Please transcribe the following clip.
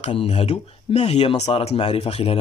هادو، ما هي مسارات المعرفة خلال.